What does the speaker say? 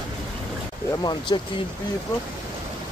Yeah, man, check in, people.